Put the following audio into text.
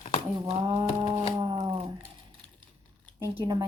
Ay, wow. Thank you naman.